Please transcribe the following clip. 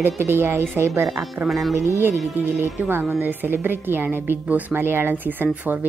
അടുത്തിടെയായി cyber ആക്രമണം വലിയ രീതിയിൽ ഏറ്റുവാങ്ങുന്ന ഒരു സെലിബ്രിറ്റിയാണ് big boss Malayalam season 4.